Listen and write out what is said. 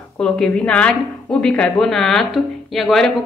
Coloquei o vinagre, o bicarbonato e agora eu vou